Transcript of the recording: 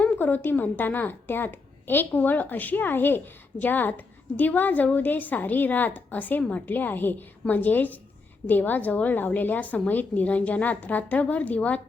ओम करोती म्हणताना त्यात एक वळ अशी आहे ज्यात दिवा जळू दे सारी रात असे म्हटले आहे. म्हणजेच देवाजवळ लावलेल्या समईत निरंजनात रात्रभर दिवा.